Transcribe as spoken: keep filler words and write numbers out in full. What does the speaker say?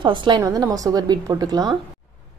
First line வந்து நம்ம sugar beat போட்டுக்கலாம்.